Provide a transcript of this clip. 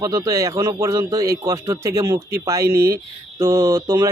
আপাতত এখনও পর্যন্ত এই কষ্ট থেকে মুক্তি পাইনি। তো তোমরা।